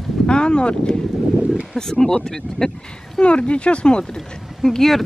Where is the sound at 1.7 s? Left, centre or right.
Centre.